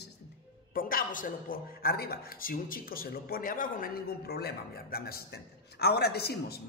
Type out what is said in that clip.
Pongámoselo por arriba. Si un chico se lo pone abajo, no hay ningún problema, mi asistente. Ahora decimos.